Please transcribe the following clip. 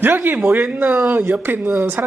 여기 모여있는 옆에 있는 사람.